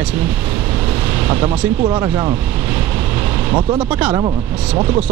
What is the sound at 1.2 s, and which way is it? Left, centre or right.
Speech, centre.